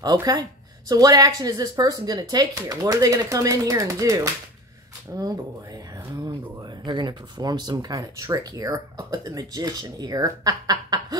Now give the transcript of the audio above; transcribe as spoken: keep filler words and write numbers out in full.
Okay. So what action is this person gonna take here? What are they gonna come in here and do? Oh boy, oh boy. They're gonna perform some kind of trick here with the magician here.